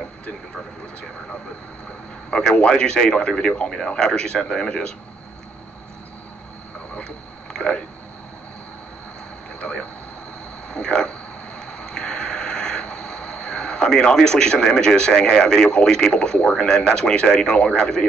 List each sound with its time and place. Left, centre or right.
2.5 s speech: centre
9.6 s speech: left
11.6 s a sound: centre
16.6 s speech: centre